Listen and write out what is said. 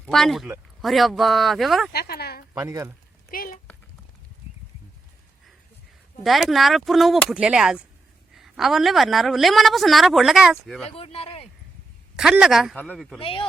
पाणी. फुटलं. अरे बाप, हे बघा. टाका ना. पाणी घाल. पेला. डायरेक्ट नारळ पूर्ण उभं फुटलेलं आहे आज. आपण लय भारी नारळ, लय मनापासून नारळ फोडलं काय आज? हे बघ. गोड नारळ आहे. खाल्लं का? खाल्लं बी तुला. नाही हो.